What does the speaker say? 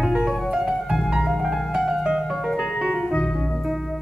(no speech)